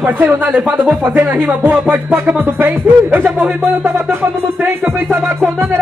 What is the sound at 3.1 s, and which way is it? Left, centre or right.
Speech, right.